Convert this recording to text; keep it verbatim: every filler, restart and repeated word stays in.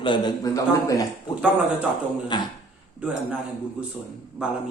เลยเรานึกเลยไง ถูกต้องเราจะเจาะจงเลย อ่ะ ด้วยอำนาจแห่งบุญกุศลบารมี